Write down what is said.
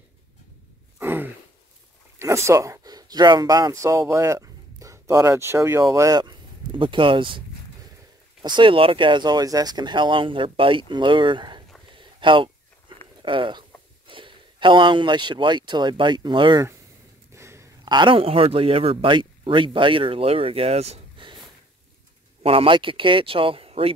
I was driving by and saw that. Thought I'd show y'all that because I see a lot of guys always asking how long their bait and lure, how long they should wait till they bait and lure. I don't hardly ever rebait or lure, guys. When I make a catch, I'll